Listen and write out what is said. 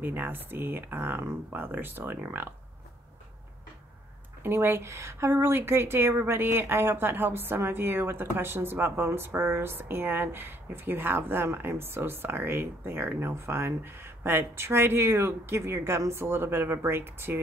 Be nasty while they're still in your mouth. Anyway, have a really great day, everybody. I hope that helps some of you with the questions about bone spurs. And if you have them, I'm so sorry. They are no fun. But try to give your gums a little bit of a break too.